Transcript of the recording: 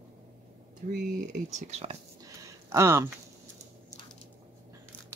3865.